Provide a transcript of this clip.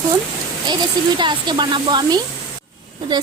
এই রেসিপিটা আজকে বানাবো আমি।